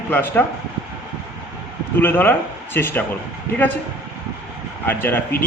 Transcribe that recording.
ক্লাসটা তুলে ধরার চেষ্টা করব, ঠিক আছে? আর যারা পিডিএফ।